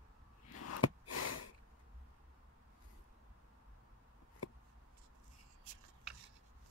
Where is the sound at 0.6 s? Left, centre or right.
Left.